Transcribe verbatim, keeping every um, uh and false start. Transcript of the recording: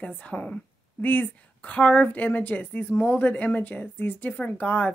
Home. These carved images, these molded images, these different gods.